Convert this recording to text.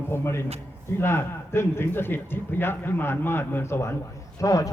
พรหมรินทร์ทิราชซึ่งสิงสถิตทิพยพิมานมาศเมืองสวรรค์ช่อ